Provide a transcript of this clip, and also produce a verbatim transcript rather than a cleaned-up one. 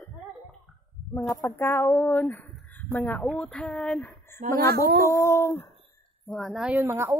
Mga pagkaon, mga utan, mga butong, mga nayon, mga.